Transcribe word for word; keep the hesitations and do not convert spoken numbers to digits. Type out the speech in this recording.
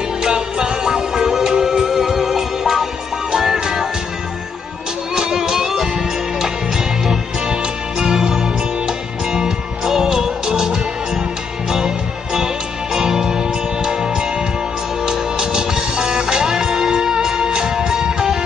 About my world.